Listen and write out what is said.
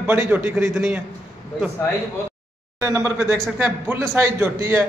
बड़ी झोटी खरीदनी है तो साइज बहुत नंबर पे देख सकते हैं, बुल साइज झोटी है।